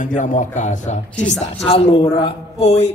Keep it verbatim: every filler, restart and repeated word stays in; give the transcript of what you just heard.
Andiamo a casa. Ci sta, ci sta. Allora, poi.